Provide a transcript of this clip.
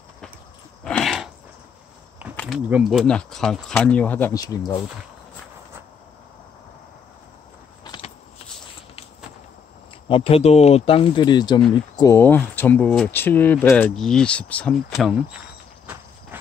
이건 뭐냐, 간이 화장실인가 보다. 앞에도 땅들이 좀 있고 전부 723평.